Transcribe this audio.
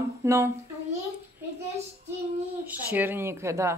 Ну. Они с черникой. С черникой, да.